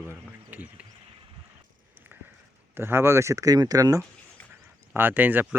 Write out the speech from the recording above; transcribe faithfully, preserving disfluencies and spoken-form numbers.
बरोबर, ठीक ठीक. तर हा बघा शेतकरी मित्रांनो, हा त्यांचा प्लॉट.